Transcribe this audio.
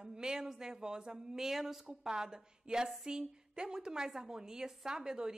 menos nervosa, menos culpada e assim ter muito mais harmonia, sabedoria.